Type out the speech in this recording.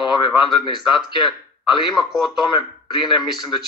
Ove vanredne izdatke, ali ima ko o tome brine, mislim da će